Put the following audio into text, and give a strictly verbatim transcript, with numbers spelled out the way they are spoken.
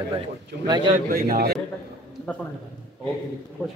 भाई। भाईजान। जनाब।